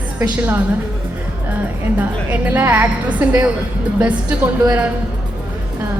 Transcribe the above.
സ്പെഷ്യലാണ്. എന്താ, എന്നിലെ ആക്ട്രസിന്റെ ബെസ്റ്റ് കൊണ്ടുവരാൻ.